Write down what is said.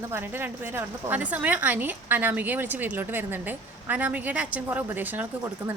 എന്ന് പറഞ്ഞിട്ട് രണ്ടുപേരും അവിടുന്ന് പോകും. അതേസമയം അനി അനാമികയെ വിളിച്ച് വീട്ടിലോട്ട് വരുന്നുണ്ട്. അനാമികയുടെ അച്ഛൻ കുറേ ഉപദേശങ്ങളൊക്കെ കൊടുക്കുന്നുണ്ട്.